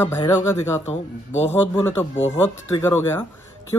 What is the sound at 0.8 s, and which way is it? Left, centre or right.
Speech, left.